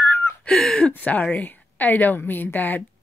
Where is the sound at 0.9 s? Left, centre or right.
Left.